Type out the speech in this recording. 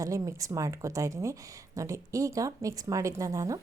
Mix ಮಾಡ್ಕೋತಾ ಇದ್ದೀನಿ. ನೋಡಿ, ಈಗ ಮಿಕ್ಸ್ ಮಾಡಿದ್ದನ್ನ ನಾನು.